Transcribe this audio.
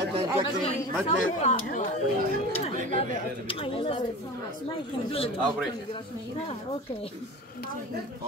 ܗܘܐ ܒܪܝܟܐ. Okay.